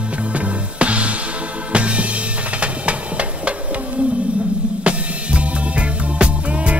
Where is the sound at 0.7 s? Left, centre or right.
Right.